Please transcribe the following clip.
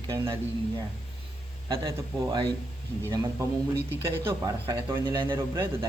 Na linya. At ito po ay hindi naman pamumulitika ito para kay Atty. Leni Robredo.